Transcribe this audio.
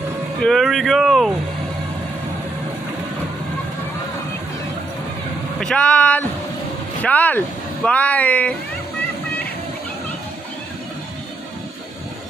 Here we go. Vishal, Vishal, bye.